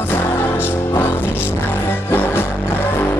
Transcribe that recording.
Az ismeretlen.